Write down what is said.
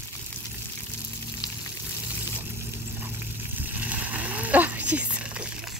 Oh, she's so cute.